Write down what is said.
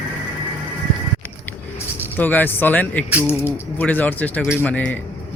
তো গাইস চলেন একটু উপরে যাওয়ার চেষ্টা করি, মানে।